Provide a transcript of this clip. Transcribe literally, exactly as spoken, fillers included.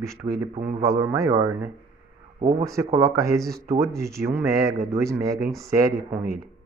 Substituir ele por um valor maior, né? Ou você coloca resistores de um mega, dois mega em série com ele.